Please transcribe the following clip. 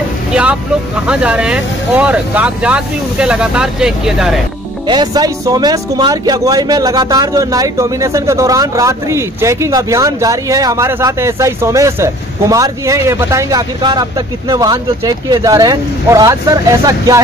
कि आप लोग कहां जा रहे हैं और कागजात भी उनके लगातार चेक किए जा रहे हैं। एसआई सोमेश कुमार की अगुवाई में लगातार जो नाइट डोमिनेशन के दौरान रात्रि चेकिंग अभियान जारी है। हमारे साथ एसआई सोमेश कुमार जी हैं, ये बताएंगे आखिरकार अब तक कितने वाहन जो चेक किए जा रहे हैं और आज सर ऐसा क्या